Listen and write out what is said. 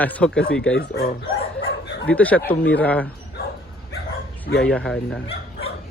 Aso kasi guys, oh. Dito siya tumira. Si Yaya Hana.